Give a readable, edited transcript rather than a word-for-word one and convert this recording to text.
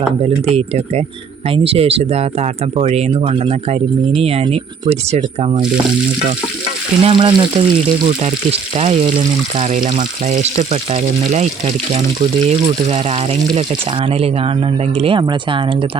വിളമ്പലും തീറ്റൊക്കെ. അതിന് ശേഷം ഇതാ താട്ടം പുഴയിൽ നിന്ന് കൊണ്ടുവന്ന കരിമീൻ ഞാൻ പൊരിച്ചെടുക്കാൻ വേണ്ടി വന്നു കേട്ടോ. പിന്നെ നമ്മളന്നത്തെ വീഡിയോ കൂട്ടുകാർക്ക് ഇഷ്ടമായോ എന്ന് എനിക്കറിയില്ല മക്കളെ. ഇഷ്ടപ്പെട്ടാലൊന്ന് ലൈക്ക് അടിക്കാനും പുതിയ കൂട്ടുകാർ ആരെങ്കിലുമൊക്കെ ചാനൽ കാണുന്നുണ്ടെങ്കിൽ നമ്മളെ ചാനലിന്റെ.